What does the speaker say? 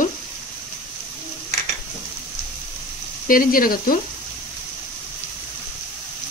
பெருஞ்சீரகத்தூள்.